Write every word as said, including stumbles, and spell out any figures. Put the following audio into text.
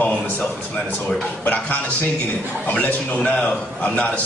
Poem is self-explanatory, but I kind of singing it. I'm gonna let you know now, I'm not a